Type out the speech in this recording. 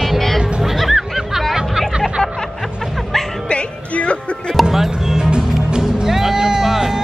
Exactly. Thank you. Mandy, I'm your fan.